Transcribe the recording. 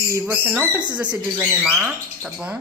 E você não precisa se desanimar, tá bom?